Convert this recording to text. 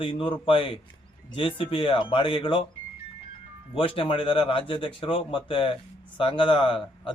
200 ರೂಪಾಯಿ JCBಯ ಬಾಡಿಗೆಗಳು ಘೋಷಣೆ ಮಾಡಿದ್ದಾರೆ ರಾಜ್ಯಾಧ್ಯಕ್ಷರು ಮತ್ತು ಸಂಘದ.